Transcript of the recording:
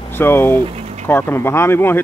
So, car coming behind me, we're gonna hit